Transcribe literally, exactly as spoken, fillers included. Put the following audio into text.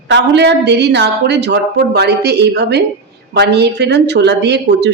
তাহলে আর দেরি না করে ঝটপট বাড়িতে এইভাবে বানিয়ে ফেলুন ছোলা দিয়ে কচু।